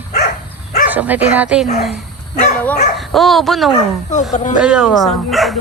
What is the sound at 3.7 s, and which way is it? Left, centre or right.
Speech, left.